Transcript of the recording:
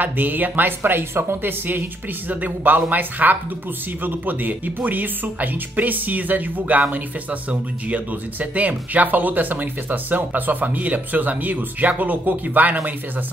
Cadeia, mas para isso acontecer a gente precisa derrubá-lo o mais rápido possível do poder. E por isso a gente precisa divulgar a manifestação do dia 12 de setembro. Já falou dessa manifestação para sua família, para seus amigos? Já colocou que vai na manifestação?